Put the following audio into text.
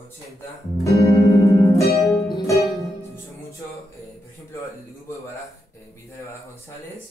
80 se usó mucho, por ejemplo, el grupo de Baraj, Vitale Baraj González.